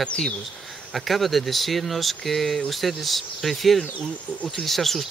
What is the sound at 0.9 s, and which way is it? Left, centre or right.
Speech, centre.